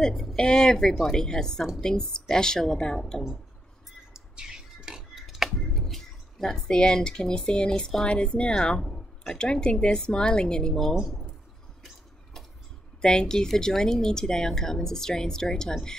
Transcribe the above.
That everybody has something special about them. That's the end. Can you see any spiders now? I don't think they're smiling anymore. Thank you for joining me today on Carmen's Australian Storytime.